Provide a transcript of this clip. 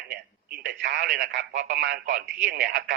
เนี่ยกินแต่เช้าเลยนะครับพอประมาณก่อนเที่ยงเนี่ยอาการ